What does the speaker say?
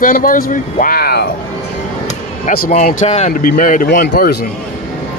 Anniversary? Wow. That's a long time to be married to one person.